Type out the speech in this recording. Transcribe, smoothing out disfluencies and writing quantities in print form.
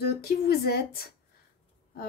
De qui vous êtes.